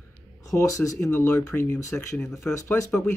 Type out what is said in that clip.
horses in the low premium section in the first place, but we